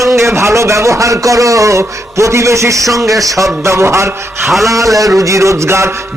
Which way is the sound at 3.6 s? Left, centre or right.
Right.